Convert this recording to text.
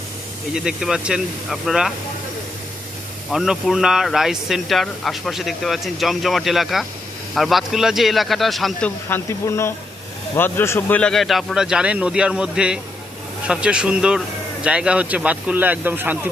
এই যে দেখতে পাচ্ছেন আপনারা অন্নপূর্ণা রাইস সেন্টার, আশপাশে দেখতে পাচ্ছেন জমজমাট এলাকা। আর বাদকুল্লা যে এলাকাটা শান্তিপূর্ণ ভদ্র সভ্য এলাকা, এটা আপনারা জানেন। নদিয়ার মধ্যে সবচেয়ে সুন্দর জায়গা হচ্ছে বাদকুল্লা, একদম শান্তি।